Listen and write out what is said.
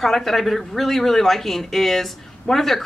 Product that I've been really, really liking is one of their